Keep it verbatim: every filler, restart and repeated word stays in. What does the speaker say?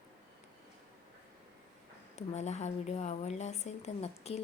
तुम्हाला हा व्हिडिओ आवडला असेल तर नक्की.